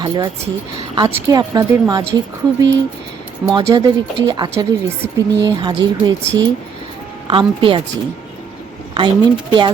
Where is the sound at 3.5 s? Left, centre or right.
Centre.